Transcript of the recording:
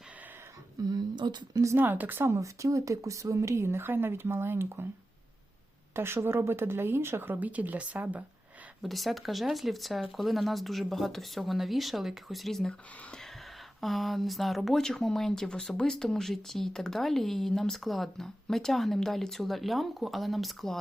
От, не знаю, так само втілити якусь свою мрію, нехай навіть маленьку. Те, що ви робите для інших, робіть і для себе. Бо десятка жезлів — це коли на нас дуже багато всього навішали, якихось різних, не знаю, робочих моментів в особистому житті і так далі, і нам складно. Ми тягнемо далі цю лямку, але нам складно.